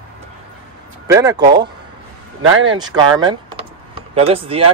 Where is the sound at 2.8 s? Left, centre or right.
Centre.